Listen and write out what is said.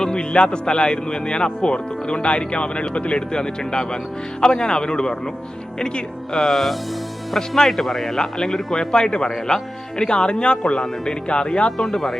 ഒന്നും ഇല്ലാത്ത സ്ഥലമായിരുന്നു എന്ന് ഞാൻ അപ്പോൾ ഓർത്തു. അതുകൊണ്ടായിരിക്കാം അവൻ എളുപ്പത്തിൽ എടുത്തു തന്നിട്ടുണ്ടാവുക എന്ന്. അപ്പം ഞാൻ അവനോട് പറഞ്ഞു, എനിക്ക് പ്രശ്നമായിട്ട് പറയല്ല, അല്ലെങ്കിൽ ഒരു കുഴപ്പമായിട്ട് പറയല്ല, എനിക്ക് അറിഞ്ഞാൽ കൊള്ളാമെന്നുണ്ട്, എനിക്ക് അറിയാത്തോണ്ട്.